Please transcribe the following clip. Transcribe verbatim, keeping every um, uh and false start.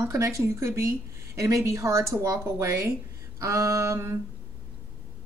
Connection you could be, and it may be hard to walk away. Um,